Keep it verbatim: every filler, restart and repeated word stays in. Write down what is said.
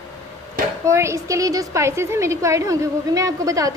और इसके लिए जो स्पाइसेस हमें रिक्वायर्ड होंगे वो भी मैं आपको बताती।